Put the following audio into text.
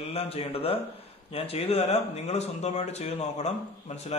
എല്ലാം ചെയ്യേണ്ടത്. ഞാൻ ചെയ്തു തരാം, നിങ്ങൾ സ്വന്തമായിട്ട് ചെയ്ത് നോക്കണം. മനസ്സിലായി?